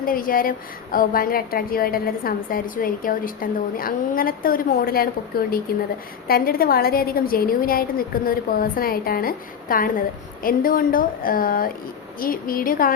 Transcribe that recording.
വിചാരം ഭയങ്കര അട്രാക്റ്റീവായിട്ട് എന്റെ അടുത്ത് സംസാരിച്ചു, എനിക്ക് ആ ഒരു ഇഷ്ടം തോന്നി, അങ്ങനത്തെ ഒരു മോഡലാണ് പൊയ്ക്കൊണ്ടിരിക്കുന്നത്. തന്റെ അടുത്ത് വളരെയധികം ജെന്യൂവിനായിട്ട് നിൽക്കുന്ന ഒരു പേഴ്സണായിട്ടാണ് കാണുന്നത്. എന്തുകൊണ്ടോ ഈ വീഡിയോ.